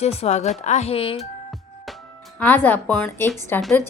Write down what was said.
स्वागत आहे. आज आपण एक स्टार्टरची.